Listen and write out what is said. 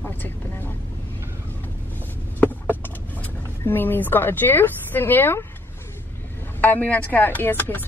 I'll take a banana. Mimi's got a juice, didn't you? We went to get our ears pierced.